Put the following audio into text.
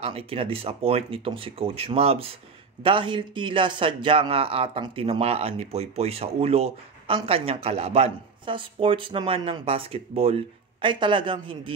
Ang ikinadisappoint nitong si Coach Mabs dahil tila sadya nga atang tinamaan ni Poypoy sa ulo ang kanyang kalaban. Sa sports naman ng basketball ay talagang hindi